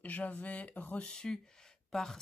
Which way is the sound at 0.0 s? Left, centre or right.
Left.